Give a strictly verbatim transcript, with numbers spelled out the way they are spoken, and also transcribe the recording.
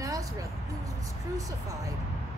Nazareth, who was crucified.